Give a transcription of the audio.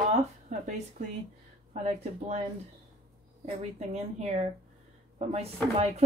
Off. Basically, I like to blend everything in here. But my